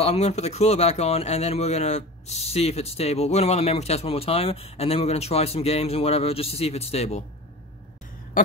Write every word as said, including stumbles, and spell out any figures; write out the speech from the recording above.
I'm gonna put the cooler back on, and then we're gonna see if it's stable. We're gonna run the memory test one more time, and then we're gonna try some games and whatever, just to see if it's stable.